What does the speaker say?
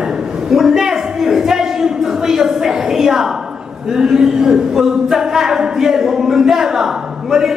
والناس اللي محتاجين التغطية الصحية والتقاعد ديالهم من دابا.